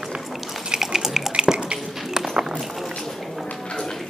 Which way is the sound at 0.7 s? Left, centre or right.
Centre.